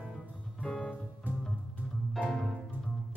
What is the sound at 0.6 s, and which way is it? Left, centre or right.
Music, left.